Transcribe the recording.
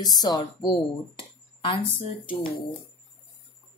Or both. Answer 2.